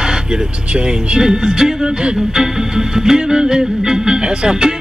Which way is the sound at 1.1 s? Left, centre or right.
Centre.